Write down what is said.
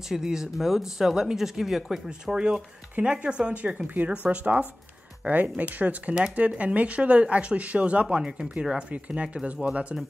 To these modes. So let me just give you a quick tutorial. Connect your phone to your computer first off. All right, make sure it's connected and make sure that it actually shows up on your computer after you connect it as well. That's an